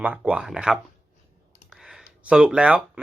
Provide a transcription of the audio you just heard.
มากกว่านะครับ สรุปแล้ว